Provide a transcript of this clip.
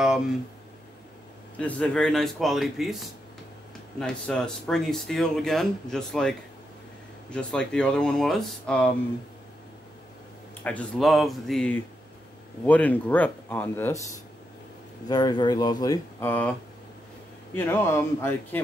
This is a very nice quality piece. Nice springy steel again, just like the other one was. I just love the wooden grip on this. Very, very lovely. You know, I can't